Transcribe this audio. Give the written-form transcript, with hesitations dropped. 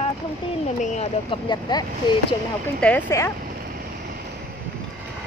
Thông tin mà mình được cập nhật đấy thì trường Đại học Kinh tế sẽ.